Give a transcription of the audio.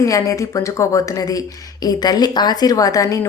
అనేది పుంజుకోబోతున్నది. ఈ తల్లి ఆశీర్వాదాన్ని.